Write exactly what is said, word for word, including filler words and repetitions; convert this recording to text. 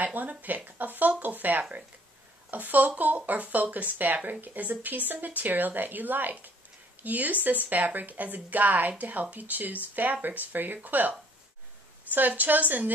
Might want to pick a focal fabric. A focal or focus fabric is a piece of material that you like. Use this fabric as a guide to help you choose fabrics for your quilt. So I've chosen